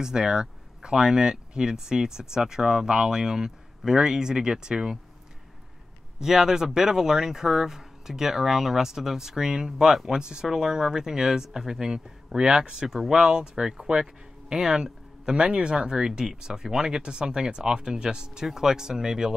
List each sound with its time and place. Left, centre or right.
0.0 s speech: centre
6.1 s speech: centre